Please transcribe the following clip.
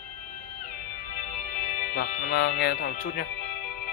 Vâng, em nghe thoại một chút nhé.